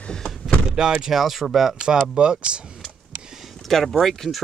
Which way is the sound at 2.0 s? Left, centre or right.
Right.